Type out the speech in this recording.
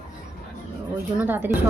ওই জন্য তাড়াতাড়ি সব।